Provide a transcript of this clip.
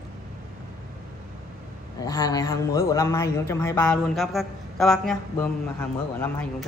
Đấy, hàng này hàng mới của năm 2023 luôn các bác nhá. Bơm hàng mới của năm 2023.